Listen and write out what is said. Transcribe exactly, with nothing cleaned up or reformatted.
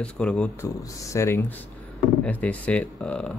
Just gotta go to settings. As they said, uh,